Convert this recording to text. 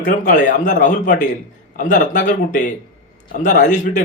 विक्रम काळे, आमदार राहुल पाटील, आमदार रत्नाकर गुट्टे, आमदार राजेश विटेकर.